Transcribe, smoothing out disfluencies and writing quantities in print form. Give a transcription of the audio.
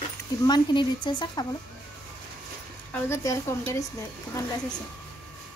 কিমানখিনি দিছে চা খাবলৈ। আৰু যে তেল কমকৈ দিছিলে, কিমান ওলাইছে।